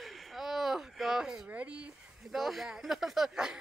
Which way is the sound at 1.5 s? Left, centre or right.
Right.